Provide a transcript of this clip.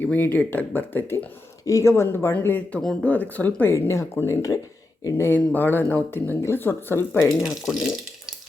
ಇಮಿಡಿಯೇಟಾಗಿ ಬರ್ತೈತಿ. ಈಗ ಒಂದು ಬಾಣಲಿ ತೊಗೊಂಡು ಅದಕ್ಕೆ ಸ್ವಲ್ಪ ಎಣ್ಣೆ ಹಾಕ್ಕೊಂಡೇನಿ ರೀ. ಎಣ್ಣೆ ಏನು ಭಾಳ ನಾವು ತಿನ್ನೋಂಗಿಲ್ಲ, ಸ್ವಲ್ಪ ಸ್ವಲ್ಪ ಎಣ್ಣೆ ಹಾಕ್ಕೊಂಡೀನಿ.